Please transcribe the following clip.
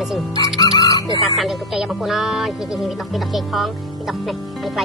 គឺការផ្សំយើងជោគជ័យបងប្អូនអើយនេះវាដោះចេកផងវាដោះនេះ។